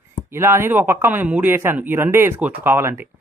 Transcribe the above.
ఇలా అనేది ఒక పక్క మనం 3 వేసాను, ఈ రెండే వేసుకోవచ్చు కావాలంటే.